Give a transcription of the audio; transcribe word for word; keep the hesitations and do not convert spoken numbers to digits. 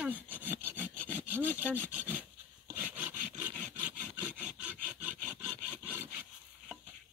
Almost done.